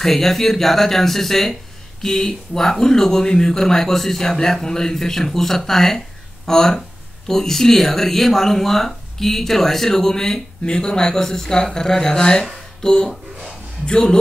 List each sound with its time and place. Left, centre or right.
0.0 s speech: centre
12.8 s a sound: centre
13.8 s speech: centre